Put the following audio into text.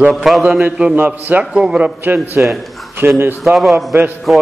За падането на всяко врабченце, че не става без